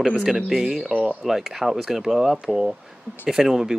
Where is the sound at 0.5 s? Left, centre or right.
Centre.